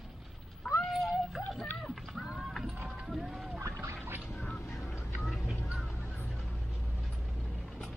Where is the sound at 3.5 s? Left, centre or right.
Right.